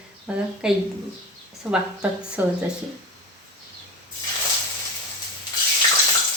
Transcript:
बघा काही असं वागतात सहज असे.